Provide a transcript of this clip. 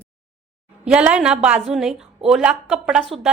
याला आहे ना बाजूने ओला कपडा सुद्धा.